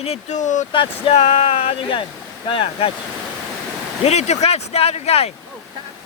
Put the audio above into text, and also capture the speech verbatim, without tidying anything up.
You need to touch the other guy. Kaya, catch. You need to catch the other guy.